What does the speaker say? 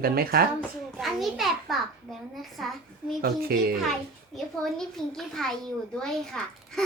กันไหมคะ อันนี้แบบปอกแล้วนะคะ มีพิงกี้พายมีโพนี่พิงกี้พายอยู่ด้วยค่ะ